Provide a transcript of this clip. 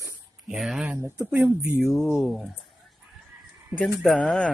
Yan, ito po yung view. Ganda.